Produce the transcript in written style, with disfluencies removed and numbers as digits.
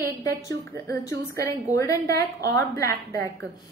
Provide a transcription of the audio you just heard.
एक deck choose करें, golden deck और ब्लैक डेक।